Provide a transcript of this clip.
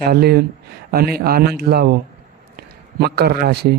અને આનંદ લાવો. મકર રાશિ.